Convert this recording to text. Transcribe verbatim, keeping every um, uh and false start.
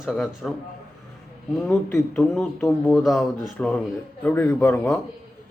சகஸ்ரம் முந்நூற்றி தொண்ணூத்தொம்போதாவது ஸ்லோகம் இது. எப்படி இருக்கு பாருங்க.